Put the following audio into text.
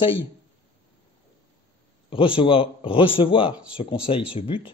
Recevoir ce conseil, ce but.